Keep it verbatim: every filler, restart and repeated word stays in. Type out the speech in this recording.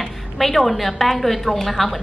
ไม่โดนเนื้อแป้งโดยตรงนะคะเหมือน